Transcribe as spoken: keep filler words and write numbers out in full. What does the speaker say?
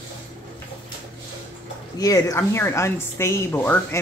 Yeah, I'm hearing unstable. Earth